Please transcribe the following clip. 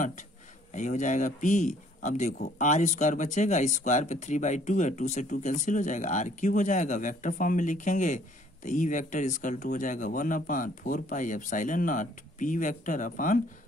ये हो जाएगा पी। अब देखो, are square बचेगा, स्क्वायर पे 3/2 है, टू से टू कैंसिल हो जाएगा, are cube हो जाएगा। वेक्टर फॉर्म में लिखेंगे तो E vector equal to हो जाएगा 1 upon 4 pi epsilon naught P vector upon।